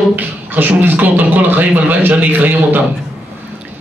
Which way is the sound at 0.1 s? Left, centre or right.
Right.